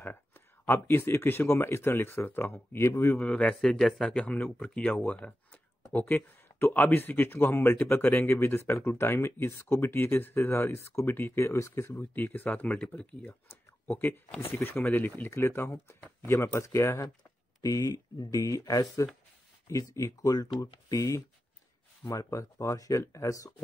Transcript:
है। अब इस इक्वेशन को मैं इस तरह लिख सकता हूँ, ये भी वैसे जैसा कि हमने ऊपर किया हुआ है। ओके, तो अब इस इक्वेशन को हम मल्टीपल करेंगे with respect to time, इसको भी टी के साथ, इसको भी टी के, और इसके भी टी के साथ मल्टीपल किया। ओके, इस इक्वेशन को मैं लिख लेता हूँ। ये हमारे पास क्या है, T D S is equal to T हमारे पास पार्शियल एस।